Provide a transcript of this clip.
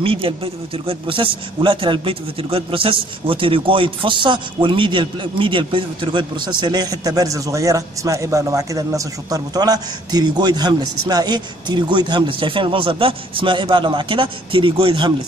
Medial plate of pterygoid process و lateral plate of pterygoid process و pterygoid fossa، وال medial plate of pterygoid process اللي هي حتة بارزة صغيرة اسمها إيه بقى لو مع كده الناس الشطار بتوعنا؟ Pterygoid hamulus. اسمها إيه؟ Pterygoid hamulus. شايفين المنظر ده؟ اسمها إيه بقى لو مع كده؟ Pterygoid hamulus.